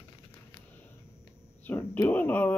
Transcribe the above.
So we're doing all